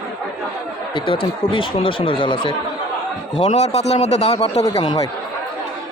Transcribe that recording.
দেখতে পাচ্ছেন খুবই সুন্দর সুন্দর জাল আছে। ঘন আর পাতলার মধ্যে দামের পার্থক্য কেমন ভাই?